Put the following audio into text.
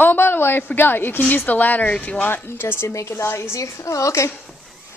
Oh, by the way, I forgot. You can use the ladder if you want, just to make it a lot easier. Oh, okay.